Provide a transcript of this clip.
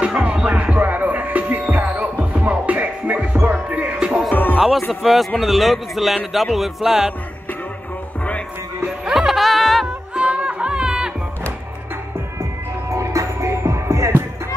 I was the first one of the locals to land a double whip flat.